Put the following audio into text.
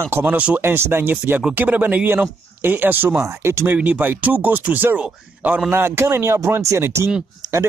Nkɔmɔ no so ɛnhyɛ da nyɛ fidi agorɔ. Game no bɛ na wie no, AS Roma ɛtumi awin by 2 goals to 0. Ɔno na Ghana ni aberanteɛ ne din ɛde.